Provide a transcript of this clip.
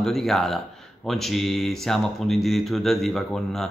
Di gara. Oggi siamo appunto in dirittura d'arrivo con